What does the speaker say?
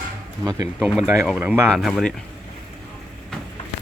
มาถึงตรงบันไดออกหลังบ้านครับวันนี้